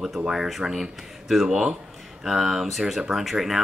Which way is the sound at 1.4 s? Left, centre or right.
Centre.